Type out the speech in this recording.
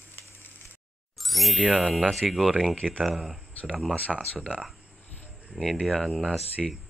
Ini dia nasi goreng kita sudah masak sudah. Ini dia nasi.